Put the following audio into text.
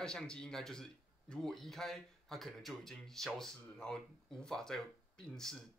相机应该就是如果移开，它可能就已经消失了，然后无法再辨识。